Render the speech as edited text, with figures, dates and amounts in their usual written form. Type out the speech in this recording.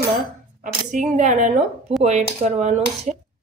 આપણે સિંગદાણાનો ભૂકો એડ કરવાનો છે.